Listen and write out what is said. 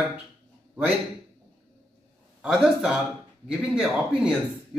But when others are giving their opinions, you